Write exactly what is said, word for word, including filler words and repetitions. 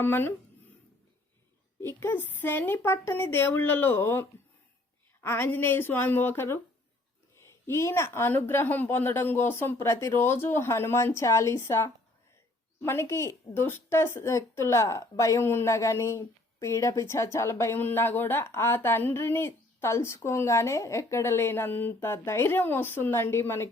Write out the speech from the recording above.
మనం ఇక శని పట్టని దేవుళ్ళలో ఆంజనేయ స్వామి ఒకరు. ఈయన అనుగ్రహం పొందడం కోసం ప్రతిరోజు హనుమాన్ చాలీసా, మనకి దుష్ట శక్తుల భయం ఉన్నా కానీ, పీడ పిశాచాల భయం ఉన్నా కూడా ఆ తండ్రిని తలుచుకోగానే ఎక్కడ లేనంత ధైర్యం వస్తుందండి మనకి.